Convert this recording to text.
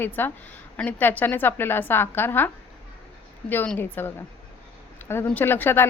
घ्यायचा आणि त्याच्यानेच आपल्याला असा आकार हा देऊन घ्यायचा. बघा, आता तुमच्या लक्षात आलं.